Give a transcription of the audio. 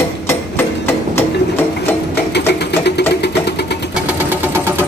(no speech)